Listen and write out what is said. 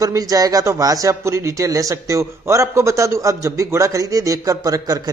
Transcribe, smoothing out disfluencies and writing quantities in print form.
पर मिल जाएगा, तो वहां से आप पूरी डिटेल ले सकते हो। और आपको बता दूं, आप जब भी घोड़ा खरीदे देखकर परख कर।